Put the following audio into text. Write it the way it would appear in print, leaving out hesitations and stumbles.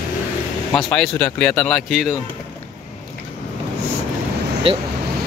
Mas Faiz sudah kelihatan lagi itu. Yuk.